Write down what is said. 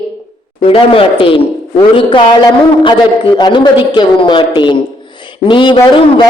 விடமாட்டேன். ஒரு காலமும் அதற்கு அனுமதிக்கவும் மாட்டேன். நீ வரும்.